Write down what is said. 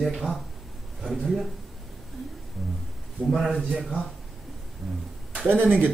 이해 가? 답이 틀려? 뭔 말하는지 이해 가? 빼내는 게.